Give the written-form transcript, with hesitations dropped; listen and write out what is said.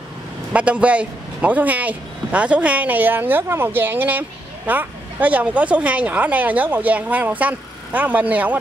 300V mẫu số 2. Đó, số 2 này nhớt nó màu vàng nha anh em. Đó, cái dòng có số 2 nhỏ đây là nhớt màu vàng, không phải là màu xanh. Đó, mình thì không có.